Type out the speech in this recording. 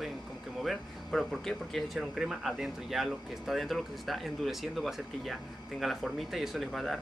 Pueden como que mover, pero ¿por qué? Porque ya se echaron crema adentro, ya lo que está adentro, lo que se está endureciendo va a hacer que ya tenga la formita y eso les va a dar.